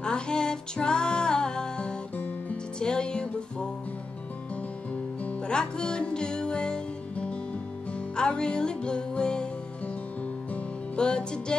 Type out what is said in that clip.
I have tried to tell you before, but I couldn't do it. I really blew it. But today.